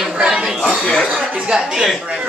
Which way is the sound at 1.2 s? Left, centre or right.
Centre.